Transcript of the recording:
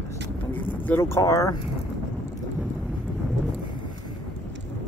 Little car.